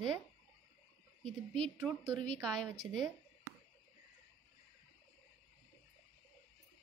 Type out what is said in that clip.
இது பீட்ரூட் துருவி காய வச்சது.